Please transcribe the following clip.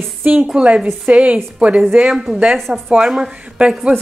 5, leve 6, por exemplo, dessa forma, para que vocês